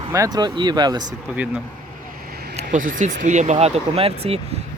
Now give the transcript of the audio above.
Метро і Велес, відповідно. По сусідству є багато комерції.